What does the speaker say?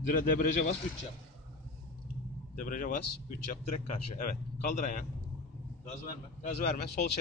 Debriyaja bas, 3 yap. Debriyaja bas, 3 yap. Direkt karşı. Evet. Kaldır ayağını. Gaz verme. Gaz verme. Sol.